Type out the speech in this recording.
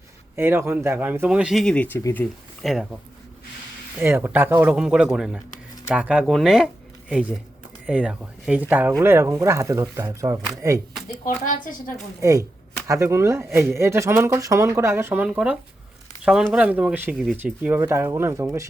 এইরকম দেখো, আমি তোমাকে শিখিয়ে দিচ্ছি বিধি। এই দেখো, এই দেখো, টাকা ওরকম করে গোনে না, টাকা গোনে এই যে, এই দেখো, এই যে টাকাগুলো এরকম করে হাতে ধরতে হয় সবার প্রথমে। এই কটা আছে সেটা গোনো। এই হাতে গুনলে, এই যে এটা সমান করো, সমান করো, আগে সমান করো, সমান করো। আমি তোমাকে শিখিয়ে দিচ্ছি কীভাবে টাকা গোনো, আমি তোমাকে।